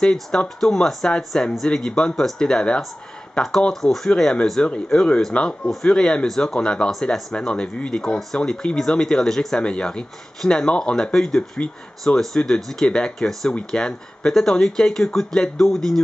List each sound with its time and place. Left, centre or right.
0.0 s speech: centre
7.3 s speech: centre